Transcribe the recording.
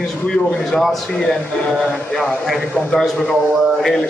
Het is een goede organisatie en ja, eigenlijk kwam Duisburg al redelijk.